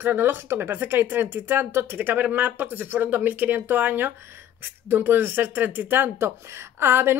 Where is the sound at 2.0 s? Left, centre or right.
Right.